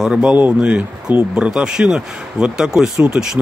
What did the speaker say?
Рыболовный клуб «Братовщина». Вот такой суточный.